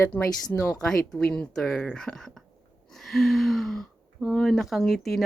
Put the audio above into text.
At may snow kahit winter. Oh, nakangiti na.